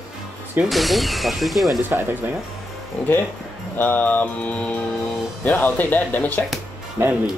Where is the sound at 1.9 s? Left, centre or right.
Right.